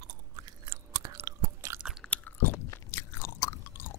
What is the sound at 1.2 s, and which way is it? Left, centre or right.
Chewing, right.